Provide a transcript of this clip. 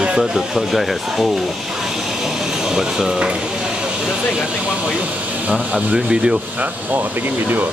Refer the tour guide has O, but huh? I'm doing video. Huh? Oh, taking video.